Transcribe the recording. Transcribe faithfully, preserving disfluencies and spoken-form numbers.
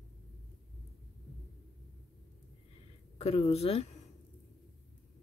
Cruza.